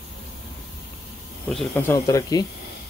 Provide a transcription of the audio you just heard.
Por si alcanza a notar aquí.